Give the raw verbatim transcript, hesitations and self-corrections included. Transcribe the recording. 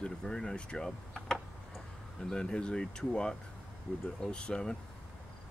Did a very nice job. And then here's a two aught with the oh seven.